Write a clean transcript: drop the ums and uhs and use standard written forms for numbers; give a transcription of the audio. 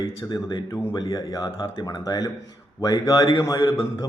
നയിച്ചത് എന്നത് ഏറ്റവും വലിയ യാഥാർത്ഥ്യമാണ്. എന്തായാലും വൈകാരികമായൊരു ബന്ധം.